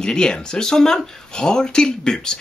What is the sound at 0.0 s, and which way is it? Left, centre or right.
Speech, centre.